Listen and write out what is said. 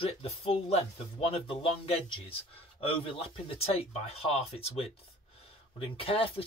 Strip the full length of one of the long edges, overlapping the tape by half its width. We'll then carefully